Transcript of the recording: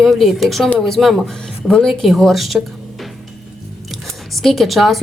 Уявіть, якщо ми візьмемо великий горщик, скільки часу